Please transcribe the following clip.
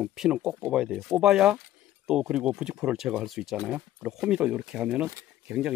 핀은 꼭 뽑아야 돼요. 뽑아야 또 그리고 부직포를 제거할 수 있잖아요. 그리고 호미로 이렇게 하면은 굉장히.